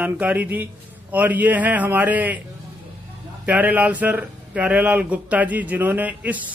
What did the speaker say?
जानकारी दी। और ये हैं हमारे प्यारेलाल सर, प्यारेलाल गुप्ता जी, जिन्होंने इस